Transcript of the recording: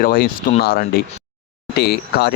నిర్వహిస్తున్నారండి. కార్య.